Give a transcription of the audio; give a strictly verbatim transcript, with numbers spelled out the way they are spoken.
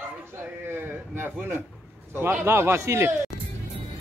Aici e Nea Vână? Va, da, Vasile.